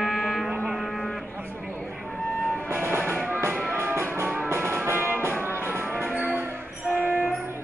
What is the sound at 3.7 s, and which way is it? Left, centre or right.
Music, right.